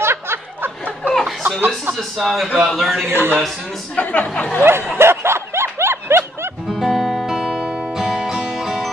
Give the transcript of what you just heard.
So this is a song about learning your lessons.